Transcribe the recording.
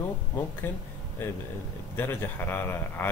ممكن بدرجة حرارة.